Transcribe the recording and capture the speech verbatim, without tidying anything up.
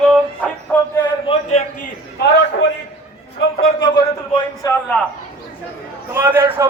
এবং শিক্ষকদের মধ্যে একটি পারস্পরিক সম্পর্ক গড়ে তুলবো ইনশাআল্লাহ। তোমাদের।